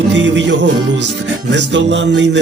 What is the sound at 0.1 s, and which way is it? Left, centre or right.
Music, right.